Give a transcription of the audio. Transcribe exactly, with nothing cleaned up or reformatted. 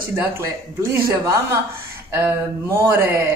Dakle, bliže vama, e, more.